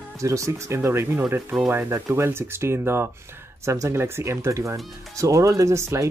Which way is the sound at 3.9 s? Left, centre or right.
Right.